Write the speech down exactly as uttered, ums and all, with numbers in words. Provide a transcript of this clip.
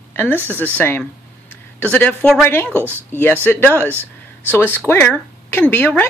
And this is the same. Does it have four right angles? Yes, it does. So a square can be a rectangle.